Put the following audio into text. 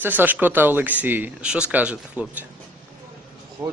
Це Сашко та Олексій. Що скажете, хлопці?